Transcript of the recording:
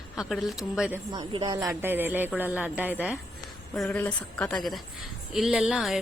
ಆ ಕಡೆ ಎಲ್ಲ ತುಂಬ ಇದೆ. ಗಿಡ ಎಲ್ಲ ಅಡ್ಡ ಇದೆ, ಎಲೆಗಳೆಲ್ಲ ಅಡ್ಡ ಇದೆ. ಒಳಗಡೆ ಎಲ್ಲ ಸಖತ್ತಾಗಿದೆ. ಇಲ್ಲೆಲ್ಲ.